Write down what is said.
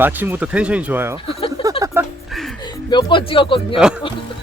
아침부터 텐션이 좋아요. 몇 번 찍었거든요.